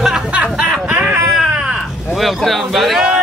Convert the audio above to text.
Well done, buddy.